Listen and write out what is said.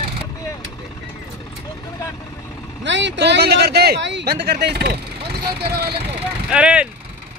नहीं, तू बंद कर दे, बंद कर दे इसको, बंद कर तेरे वाले को। अरे।